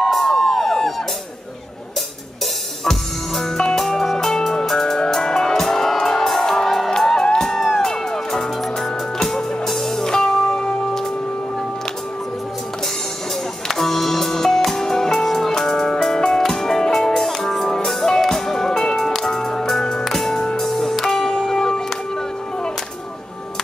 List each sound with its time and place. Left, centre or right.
0.0 s a sound: centre
2.8 s music: centre
7.5 s music: centre
7.9 s music: centre
13.7 s music: centre
17.3 s music: centre; by 20.1 s left
20.1 s music: centre